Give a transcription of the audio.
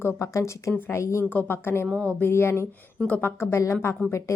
ఇంకో పక్కన chicken fry, ఇంకో పక్కనేమో బిర్యానీ, ఇంకో పక్క బెల్లం పాకం పెట్టి.